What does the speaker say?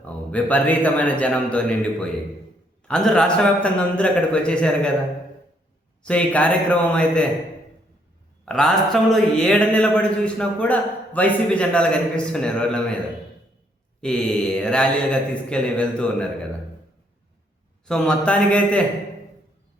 విపరీతమైన జనంతో నిండిపోయాయి. అందరూ రాష్ట్ర వ్యాప్తంగా అందరూ అక్కడికి వచ్చేసారు కదా. సో ఈ కార్యక్రమం అయితే రాష్ట్రంలో ఏడ నిలబడి చూసినా కూడా వైసీపీ జెండాలు కనిపిస్తున్నాయి రోడ్ల మీద. ఈ ర్యాలీలుగా తీసుకెళ్ళి వెళ్తూ ఉన్నారు కదా. సో మొత్తానికైతే.